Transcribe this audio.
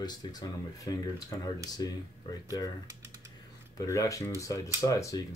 Joystick's under my finger. It's kind of hard to see right there, but it actually moves side to side, so you can